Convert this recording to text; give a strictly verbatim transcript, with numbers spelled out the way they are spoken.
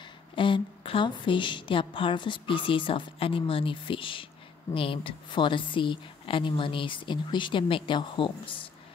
And clownfish, they are part of the species of anemonefish, named for the sea anemones in which they make their homes.